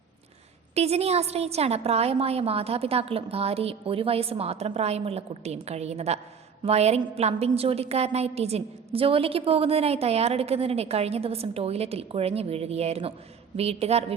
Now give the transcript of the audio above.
ടിജിനെ ആശ്രയിച്ചാണ് പ്രായമായ മാതാപിതാക്കളും ഭാര്യയും 1 വയസ്സ് മാത്രം പ്രായമുള്ള കുട്ടിയും കഴിയുന്നത്. വയറിംഗ്, പ്ലംബിംഗ് ജോലിക്കാരനായ ടിജിൻ ജോലിക്ക് പോകുന്നതിനായി തയ്യാറെടുക്കുന്നതിനിടെ കഴിഞ്ഞ ദിവസം ടോയ്ലറ്റിൽ കുഴഞ്ഞു വീഴുകയായിരുന്നു. വീട്ടുകാർ.